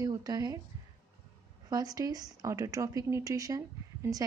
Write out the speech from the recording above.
होता है। First is autotrophic nutrition and